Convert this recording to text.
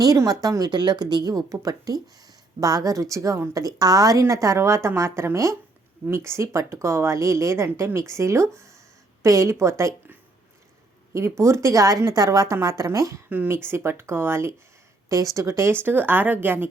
నీరు మొత్తం వీటిల్లోకి దిగి ఉప్పు పట్టి బాగా రుచిగా ఉంటుంది. ఆరిన తర్వాత మాత్రమే మిక్సీ పట్టుకోవాలి, లేదంటే మిక్సీలు పేలిపోతాయి. ఇవి పూర్తిగా ఆరిన తర్వాత మాత్రమే మిక్సీ పట్టుకోవాలి. టేస్ట్కు టేస్ట్, ఆరోగ్యానికి.